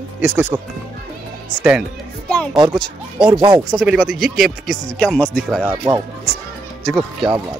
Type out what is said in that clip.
इसको स्टैंड। और कुछ? और वाओ, सबसे पहली बात ये कैप किस क्या मस्त दिख रहा है यार, वाओ देखो क्या बात।